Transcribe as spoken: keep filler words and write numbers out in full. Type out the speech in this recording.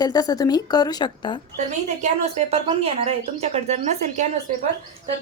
तसं तुम्ही करू शकता. तर मी इथे कॅनव्हास पेपर पण घेणार आहे. तुमच्याकडे जर नसेल कॅनव्हास पेपर तर.